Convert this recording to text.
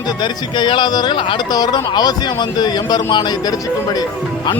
தரிசிக்க இயலாதவர்கள் அடுத்த வருடம் அவசியம் வந்து எம்பெருமானை தரிசிக்கும்படி.